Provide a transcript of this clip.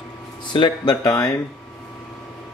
Select the time.